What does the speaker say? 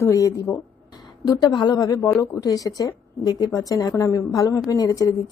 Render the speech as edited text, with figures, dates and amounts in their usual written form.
ধরিয়ে দিব। দুধটা ভালোভাবে বলক উঠে এসেছে, দেখতে পাচ্ছেন। এখন আমি ভালোভাবে নেড়েচেড়ে দিচ্ছি।